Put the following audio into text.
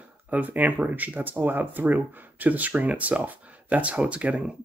of amperage that's allowed through to the screen itself. That's how it's getting.